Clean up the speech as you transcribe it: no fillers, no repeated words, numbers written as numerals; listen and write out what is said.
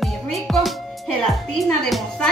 Mi rico gelatina de mosaico.